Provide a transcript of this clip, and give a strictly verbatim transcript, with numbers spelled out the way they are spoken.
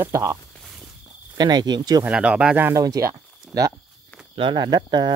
Đất đỏ. Cái này thì cũng chưa phải là đỏ ba gian đâu anh chị ạ. Đó. Đó là đất.